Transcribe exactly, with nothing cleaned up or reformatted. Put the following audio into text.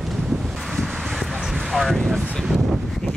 R A F signal.